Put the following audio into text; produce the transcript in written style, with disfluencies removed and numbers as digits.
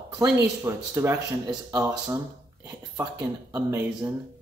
Clint Eastwood's direction is awesome, fucking amazing.